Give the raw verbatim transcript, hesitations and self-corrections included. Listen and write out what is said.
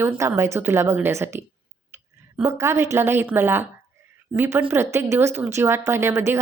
येऊन थांबायचो तुला बघण्यासाठी. मग का भेटला नाहीत मला? मी पण प्रत्येक दिवस तुमची वाट पाहण्यामध्ये.